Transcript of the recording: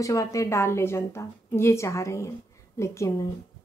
बातें डाल ले जनता, ये चाह रही हैं। लेकिन।